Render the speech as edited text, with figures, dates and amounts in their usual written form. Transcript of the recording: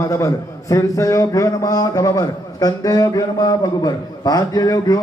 માથા પર. શીર્ષયોભ્યો નમઃ ખભા પર. સ્કંધયોભ્યો નમઃ પગ ઉપર. પાદ્યયોભ્યો.